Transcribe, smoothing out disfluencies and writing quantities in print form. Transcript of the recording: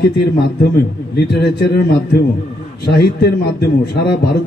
সংস্কৃতির মাধ্যমেও, লিটারেচারের মাধ্যমেও, সাহিত্যের মাধ্যমেও সারা ভারত।